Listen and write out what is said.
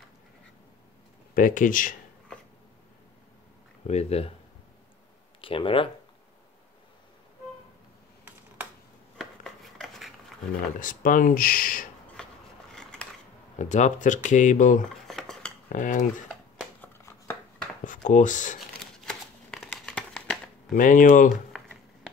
Package with the camera, another sponge, adapter cable, and of course manual.